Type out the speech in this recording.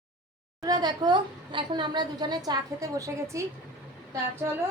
দেখো এখন আমরা দুজনে চা খেতে বসে গেছি। তা চলো।